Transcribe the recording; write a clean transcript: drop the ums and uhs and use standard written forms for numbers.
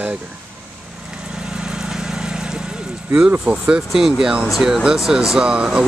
Bagger. These beautiful 15 gallons here. This is a